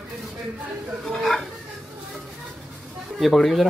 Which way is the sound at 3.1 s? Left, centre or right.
Centre.